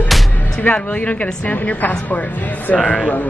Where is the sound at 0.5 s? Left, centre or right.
Left.